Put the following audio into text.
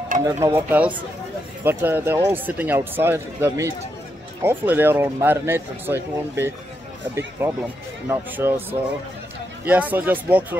I don't know what else, but they're all sitting outside the meat. Hopefully they are all marinated, so it won't be a big problem. Not sure. So yeah, so just walk.